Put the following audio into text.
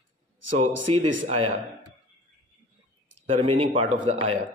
So see this ayah, the remaining part of the ayah.